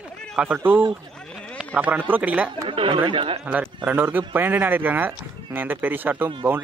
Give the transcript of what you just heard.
Call for 2. ப்ராப்பரான throw கிடைக்கல. 2 run. நல்லா 2 ஓவருக்கு 12 ரன் ஆடி இருக்காங்க. இன்னும் எந்த பெரிய ஷாட்டும் பவுண்டரி.